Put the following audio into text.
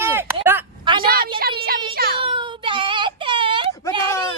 I know Misha, Misha, Misha. You better. Betul.